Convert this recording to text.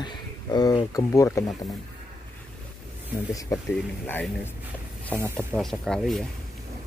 Gembur teman-teman. Nanti seperti ini lah, ini sangat tebal sekali ya.